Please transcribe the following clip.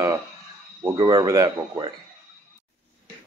We'll go over that real quick.